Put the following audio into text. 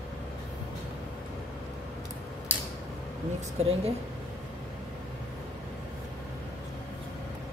Mix करेंगे।